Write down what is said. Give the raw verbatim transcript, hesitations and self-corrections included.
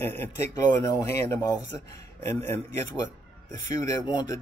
And, and take the law in their own hand, them officers. And, and guess what? The few that want to